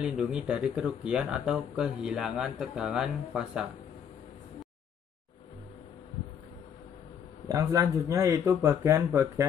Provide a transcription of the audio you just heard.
Melindungi dari kerugian atau kehilangan tegangan fasa. Yang selanjutnya yaitu bagian-bagian.